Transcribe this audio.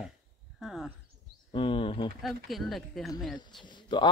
हाँ। अब के लगते हमें अच्छे। तो।